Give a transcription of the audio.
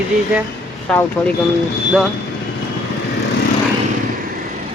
છે સાવ થોડીક આમ.